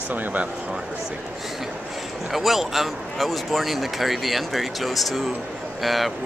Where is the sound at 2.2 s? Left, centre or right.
Centre.